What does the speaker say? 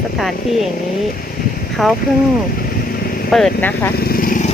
สถานที่อย่างนี้ เขาเพิ่ง เปิดนะคะ